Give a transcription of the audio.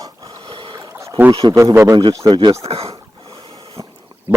Spójrzcie, to chyba będzie 40.